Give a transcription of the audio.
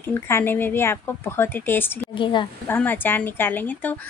लेकिन खाने में भी आपको बहुत ही टेस्टी लगेगा। हम अचार निकालेंगे तो।